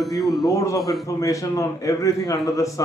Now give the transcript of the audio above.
With you loads of information on everything under the sun.